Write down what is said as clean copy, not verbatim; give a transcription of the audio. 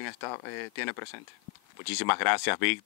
Tiene presente. Muchísimas gracias, Víctor.